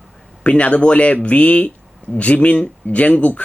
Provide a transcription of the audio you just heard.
പിന്നെ അതുപോലെ V, Jimin, ജങ്കുക്ക്.